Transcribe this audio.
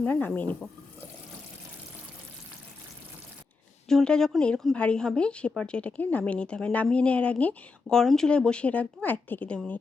আমরা নামিয়ে নিব। ঝোলটা যখন এরকম ভারী হবে সে পর্যায়ে এটাকে নামিয়ে নিতে হবে। নামিয়ে নেওয়ার আগে গরম চুলায় বসিয়ে রাখবো 1 থেকে 2 মিনিট।